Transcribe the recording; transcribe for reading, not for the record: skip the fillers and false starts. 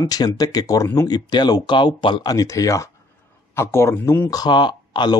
Thiante kekawr hnung ipte a lo kau palh a ni thei a, a kawr hnung kha a lo.